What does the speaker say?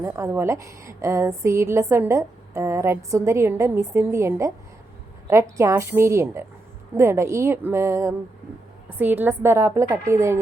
അതുപോലെ സീഡ്ലെസ് ഉണ്ട്, റെഡ് സുന്ദരി ഉണ്ട്, മിസിന്തി ഉണ്ട്, റെഡ് കാശ്മീരി ഉണ്ട്. ഇത് കണ്ടോ, ഈ സീഡ്ലെസ് ബെറാപ്പിൾ കട്ട് ചെയ്ത് കഴിഞ്ഞ്.